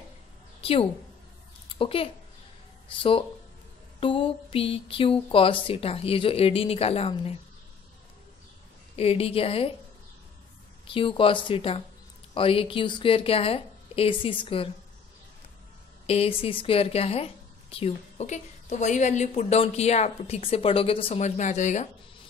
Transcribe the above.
Q. Okay, so 2PQ cos theta, ये जो AD निकाला हमने, AD क्या है? Q cos theta, और ये Q square क्या है? AC square, AC square क्या है? Q। Okay, तो वही value put down किया, आप ठीक से पढ़ोगे तो समझ में आ जाएगा।